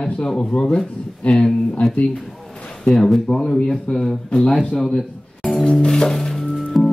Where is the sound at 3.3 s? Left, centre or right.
Left.